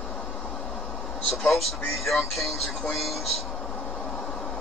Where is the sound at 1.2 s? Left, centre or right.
Centre.